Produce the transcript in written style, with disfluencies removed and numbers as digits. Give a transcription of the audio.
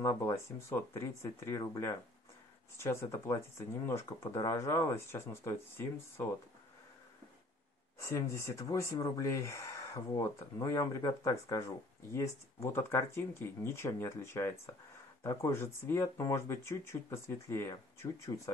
Цена была 733 рубля. Сейчас это платьице немножко подорожало. Сейчас оно стоит 778 рублей. Вот. Но я вам, ребята, так скажу. Есть вот от картинки ничем не отличается. Такой же цвет, но может быть чуть-чуть посветлее. Чуть-чуть.